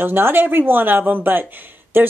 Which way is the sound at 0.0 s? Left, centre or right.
Right.